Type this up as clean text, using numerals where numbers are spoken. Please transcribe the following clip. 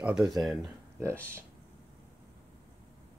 Other than this.